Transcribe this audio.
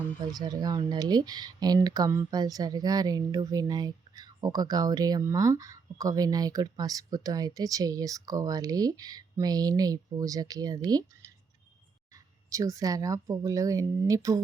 కంపల్సరిగా ఉండాలి. అండ్ కంపల్సరిగా 2 ఒక గౌరీ అమ్మ, ఒక వినాయకుడు పసుపుతో అయితే చేసుకోవాలి. మెయిన్ ఈ పూజకి అది. చూసారా పువ్వులు ఎన్ని పువ్వులు.